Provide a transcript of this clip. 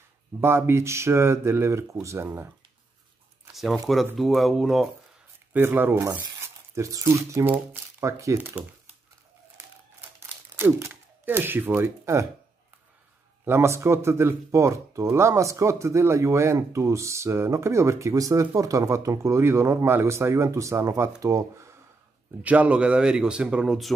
Babic del Leverkusen. Siamo ancora 2-1 per la Roma. Terzultimo pacchetto. Esci fuori. La mascotte del Porto, la mascotte della Juventus. Non ho capito perché questa del Porto hanno fatto un colorito normale, questa Juventus hanno fatto giallo cadaverico, sembra uno